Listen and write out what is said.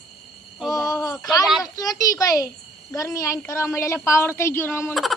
ઓહો, ખાવાની વસ્તુ નથી કોઈ. ગરમી આઈને કરવા મળે એટલે પાવર થઈ ગયો રમવાનું.